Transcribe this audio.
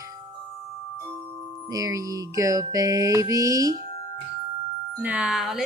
There you go, baby. Now,